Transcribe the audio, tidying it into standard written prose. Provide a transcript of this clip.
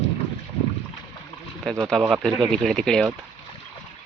तर आता बघा फिरतो तिकडे तिकडे आहोत.